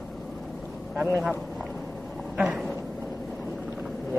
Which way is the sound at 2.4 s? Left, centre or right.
Centre.